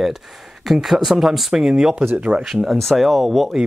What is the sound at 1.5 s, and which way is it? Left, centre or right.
Speech, centre.